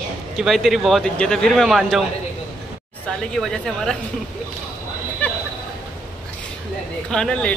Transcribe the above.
कि भाई तेरी बहुत इज्जत है, फिर मैं मान जाऊँ। साले की वजह से हमारा खाना लेट।